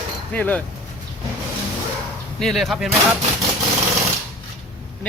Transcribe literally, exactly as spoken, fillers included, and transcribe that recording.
นี่เลย นี่เลยครับเห็นไหมครับ